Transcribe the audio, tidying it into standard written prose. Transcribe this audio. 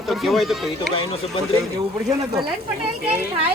તો કહેવાય તો કઈ તો કાંઈનો સંબંધ રહી. કેવું પડશે ને તો. ભલન પટેલ કેમ થાય?